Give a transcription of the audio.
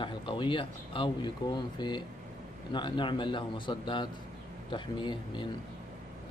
القوية، أو يكون في نعمل له مصدات تحميه من.